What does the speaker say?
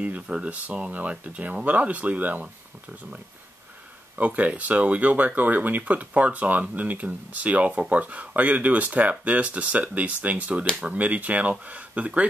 For this song I like to jam on, but I'll just leave that one. What there's a make. Okay, so we go back over here. When you put the parts on, then you can see all four parts. All you got to do is tap this to set these things to a different MIDI channel. The great